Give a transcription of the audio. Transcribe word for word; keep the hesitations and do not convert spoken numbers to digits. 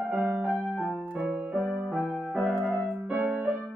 (no speech)